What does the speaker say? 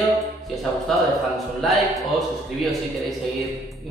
Si os ha gustado, dejadnos un like o suscribíos si queréis seguir.